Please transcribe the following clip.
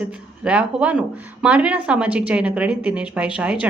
રહ્યા હોવાનું માંડવીના સામાજિક જૈન અગ્રણી દિનેશભાઈ શાહે.